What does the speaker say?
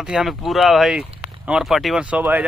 हमें पूरा भाई हमार पार्टी मन सब आए।